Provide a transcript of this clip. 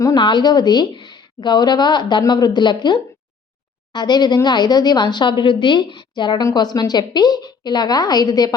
నాలుగవది గౌరవ ధర్మవృద్ధులకు, అదేవిధంగా ఐదవది వంశాభివృద్ధి జరగడం కోసం అని చెప్పి ఇలాగా 5 దీపాలు.